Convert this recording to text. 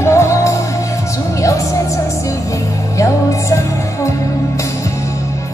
網，總有些真笑，亦有真痛。